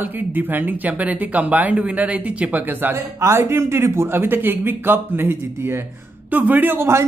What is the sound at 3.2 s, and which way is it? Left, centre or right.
Speech, right.